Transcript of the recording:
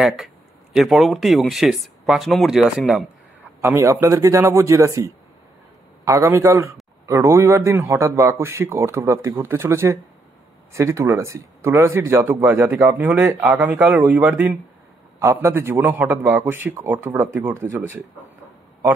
1। এর পরবর্তী এবং শেষ 5 নম্বর যে রাশির নাম আমি আপনাদেরকে জানাবো, যে রাশি আগামীকাল রবিবার দিন হঠাৎ বা আকস্মিক অর্থপ্রাপ্তি ঘটতে চলেছে, সেটি তুলারাশি। তুলারাশির জাতক বা জাতিকা আপনি হলে আগামীকাল রবিবার দিন আপনাদের জীবনে হঠাৎ বা আকস্মিক অর্থপ্রাপ্তি ঘটতে চলেছে।